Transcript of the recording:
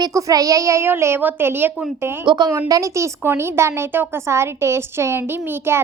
మీకు ఫ్రై అయ్యాయో లేవో తెలియకుంటే ఒక ఉండని తీసుకొని దాన్ని అయితే ఒకసారి టేస్ట్ చేయండి, మీకే.